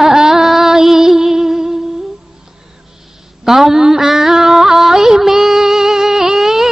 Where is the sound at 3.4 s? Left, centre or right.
Centre.